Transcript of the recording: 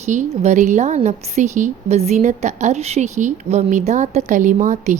வ ரிலா நஃப்ஸிஹி வ ஜினத அர்ஷிஹி வ மிதாத கலிமாத்திஹி.